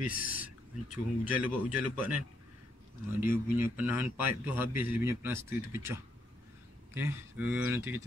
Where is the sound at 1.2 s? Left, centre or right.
Centre.